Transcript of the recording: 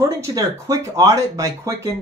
According to their quick audit by Quicken